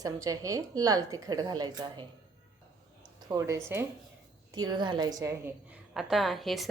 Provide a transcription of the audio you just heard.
चमचा हे लाल तिखट घालायचं आहे. थोडेसे तीळ घालायचे आहे. आता हे.